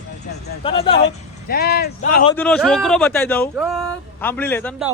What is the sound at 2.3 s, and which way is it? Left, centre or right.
Speech, centre.